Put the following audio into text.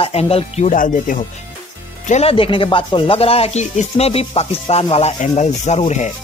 Angle क्यों डाल देते हो। ट्रेलर देखने के बाद तो लग रहा है कि इसमें भी पाकिस्तान वाला एंगल जरूर है।